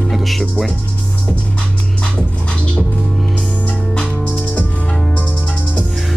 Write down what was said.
Hit the shit, boy.